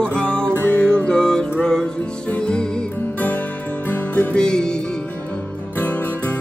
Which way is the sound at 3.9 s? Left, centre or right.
Left.